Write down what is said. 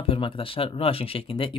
Yapıyorum arkadaşlar? Russian şeklinde.